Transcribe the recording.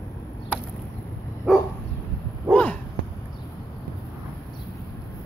What?